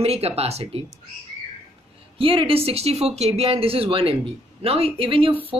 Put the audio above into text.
Memory capacity. Here it is 64 KB and this is 1 MB. Now even your phone